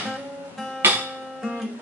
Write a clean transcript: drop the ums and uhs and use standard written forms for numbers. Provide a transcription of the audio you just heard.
(no speech)